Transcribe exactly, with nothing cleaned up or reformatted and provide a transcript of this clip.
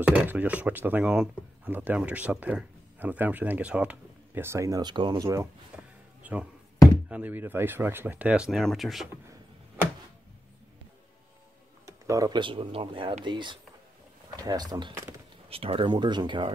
Is to actually just switch the thing on and let the armature sit there, and if the armature then gets hot, be a sign that it's gone as well. So handy wee device for actually testing the armatures. A lot of places would normally have these for testing starter motors and cars.